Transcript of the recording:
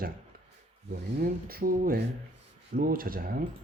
이번에는 2L로 저장.